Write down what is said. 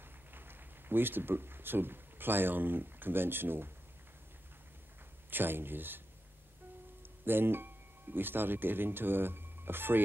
We used to sort of play on conventional changes. Then we started to get into a free